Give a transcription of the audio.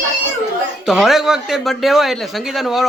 તો હરેક વખતે બર્થડે હોય એટલે સંગીતાનો વારો.